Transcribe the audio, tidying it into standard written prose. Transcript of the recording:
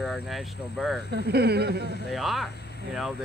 Our national bird. They are. You know,